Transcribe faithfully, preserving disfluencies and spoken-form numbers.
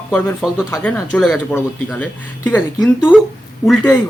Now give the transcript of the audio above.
কর্মের ফল তো থাকে না, চলে গেছে পরবর্তীকালে, ঠিক আছে। কিন্তু উল্টে এই।